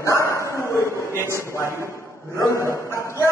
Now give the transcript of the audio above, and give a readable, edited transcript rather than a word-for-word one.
નાક ખુલ્લું હોય તો એ છે વાયુ રંધ્ર. આ ક્યાં?